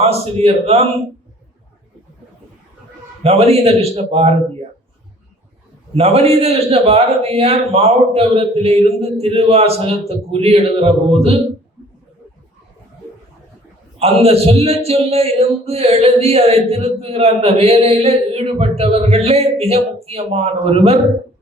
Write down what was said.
ஆசிரியர் தான் நவநீத கிருஷ்ண பாரதியார். நவநீத கிருஷ்ண பாரதியார் மாவிட்டபுரத்திலே இருந்து திருவாசகத்துக்கு உரி எழுதுகிற போது அந்த சொல்ல சொல்ல இருந்து எழுதி அதை திருத்துகிற அந்த வேலையில ஈடுபட்டவர்களே மிக முக்கியமான ஒருவர்.